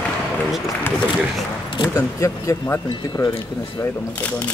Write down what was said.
Manau, viskas bus dabar gerai. Būtent kiek matėm tikrojo rinktinės veido Makedonijoj?